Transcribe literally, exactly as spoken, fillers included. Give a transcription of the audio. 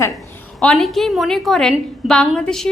অনেকেই মনে করেন বাংলাদেশি।